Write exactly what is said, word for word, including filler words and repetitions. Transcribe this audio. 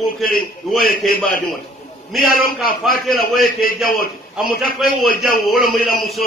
Kiliŋ wo ye ke baadiŋo ti. Mi ye a loŋ ka faate la wo ye ke jawo ti. A muta koye wo jawo wo le mu i la musoo.